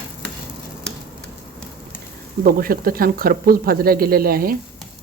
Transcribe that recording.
बघू शकता, छान खरपूस भाजल्या गेलेले आहे.